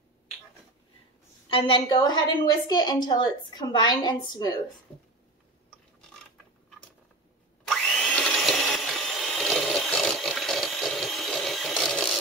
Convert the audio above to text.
And then go ahead and whisk it until it's combined and smooth.